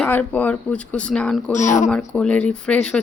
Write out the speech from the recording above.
তারপর পুচকু স্নান করে আমার কোলে রিফ্রেশ।